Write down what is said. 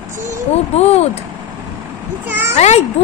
ও বুধ। এই।